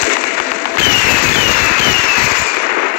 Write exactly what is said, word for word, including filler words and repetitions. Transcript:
(no speech)